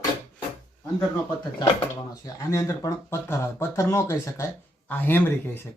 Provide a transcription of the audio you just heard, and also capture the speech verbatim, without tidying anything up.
અંદરનો પથ્થર સાફ કરવાનો છે. આની અંદર પણ પથ્થર આવે, પથ્થર ન કહી શકાય, આ હેમરી કહી શકાય.